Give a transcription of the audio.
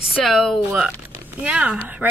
So yeah, right.